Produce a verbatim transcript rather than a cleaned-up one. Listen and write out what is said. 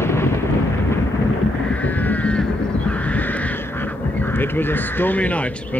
It was a stormy night, but